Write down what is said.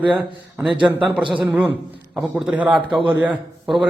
आणि जनता आणि प्रशासन मिळून आपण कुठेतरी ह्याला अटकाव घालूया, बरोबर.